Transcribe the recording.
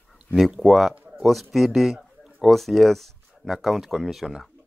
Ni kwa OCPD, OCS na County Commissioner.